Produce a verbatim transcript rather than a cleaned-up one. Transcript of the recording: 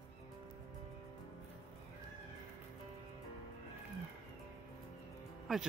I just